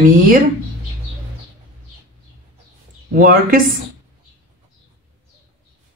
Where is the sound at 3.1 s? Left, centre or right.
Right.